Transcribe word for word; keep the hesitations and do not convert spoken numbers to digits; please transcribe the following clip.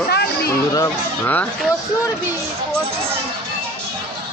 বন্ধুরা, হ্যাঁ। প্রচুর ভিড়, প্রচুর।